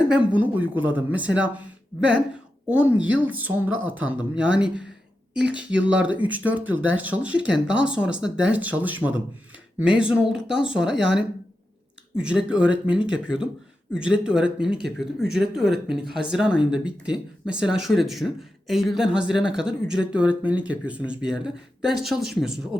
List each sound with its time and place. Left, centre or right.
0.1 s speech: centre
2.6 s speech: centre